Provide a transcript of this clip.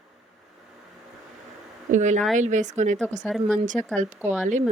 ఇగో ఇలా ఆయిల్ వేసుకొని అయితే ఒకసారి మంచిగా కలుపుకోవాలి.